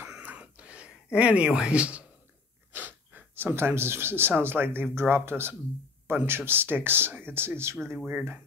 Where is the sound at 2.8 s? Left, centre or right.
Right.